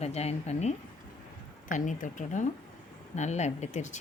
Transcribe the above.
Join பண்ணி தண்ணி தொட்டுடணும். நல்லா இப்படி திரிச்சு.